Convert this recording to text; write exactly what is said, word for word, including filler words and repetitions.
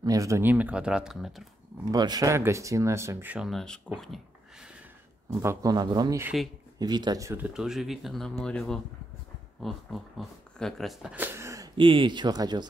Между ними квадратных метров. Большая гостиная, совмещенная с кухней. Балкон огромнейший. Вид отсюда тоже видно на море. О, о, о, о, какая красота. И что хотел.